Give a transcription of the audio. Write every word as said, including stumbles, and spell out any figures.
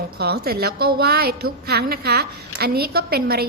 ของเสร็จแล้วก็ไหว้ทุกครั้งนะคะ อันนี้ก็เป็นมาร